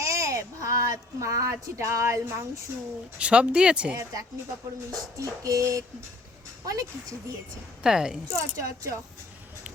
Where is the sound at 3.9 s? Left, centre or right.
Right.